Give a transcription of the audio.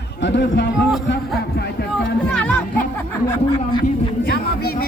ด้วยความเคารพครับจากฝ่ายจัดการแข่งขันครับเรือทุกลำที่ถึงสนามนะครับ